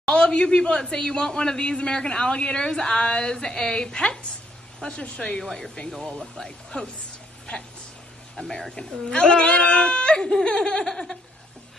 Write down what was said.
All of you people that say you want one of these American alligators as a pet, let's just show you what your Fingo will look like post-pet American alligator.